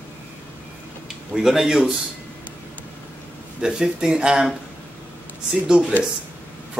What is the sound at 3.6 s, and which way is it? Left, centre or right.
Speech, centre.